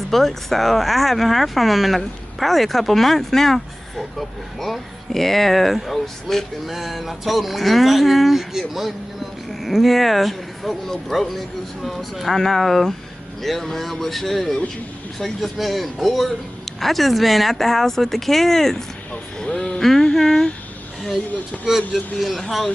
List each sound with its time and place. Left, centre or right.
0.1 s speech: centre
6.7 s speech: centre
19.4 s speech: left
19.8 s a sound: centre
21.6 s speech: centre